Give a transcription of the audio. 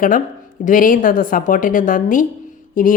ഇതുവരെയും തന്ന സപ്പോർട്ടിന് നന്ദി. ഇനി.